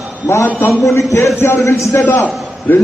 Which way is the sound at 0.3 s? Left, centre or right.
Left.